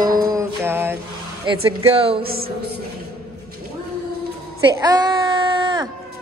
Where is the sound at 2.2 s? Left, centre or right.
Right.